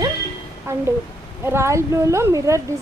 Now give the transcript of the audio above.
And royal బ్లూలో mirror.